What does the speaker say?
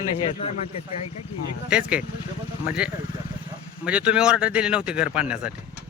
हे आहेत. तेच काय, म्हणजे म्हणजे तुम्ही ऑर्डर दिली नव्हती घर पाडण्यासाठी?